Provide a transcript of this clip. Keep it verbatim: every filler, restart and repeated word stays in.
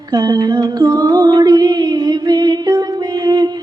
கல்கோடி வேண்டுமே.